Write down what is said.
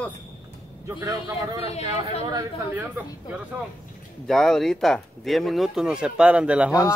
Yo creo, camarógrafo, que va a ser hora de ir saliendo. ¿Qué horas son? Ya ahorita, 10 minutos nos separan de las 11.